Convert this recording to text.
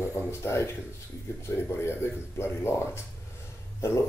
on the stage because you couldn't see anybody out there because bloody lights. And look.